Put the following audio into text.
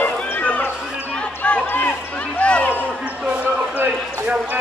Dat is Lars nu op de eerste positie voor Guus op 2. Dan gaan we kijken.